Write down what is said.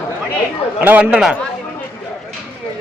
அண்ணா வந்துட்டேண்ணா.